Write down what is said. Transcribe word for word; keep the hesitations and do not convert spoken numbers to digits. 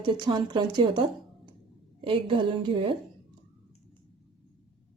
ते छान क्रंची होतात. एक घालून घेऊयात.